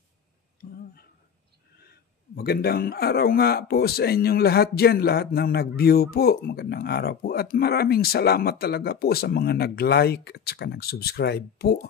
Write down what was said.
Magandang araw nga po sa inyong lahat dyan, lahat ng nag-view po. Magandang araw po at maraming salamat talaga po sa mga nag-like at saka nag-subscribe po.